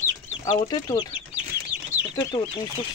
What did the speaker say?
А вот это вот несу.